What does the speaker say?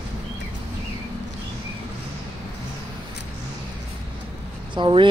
It's all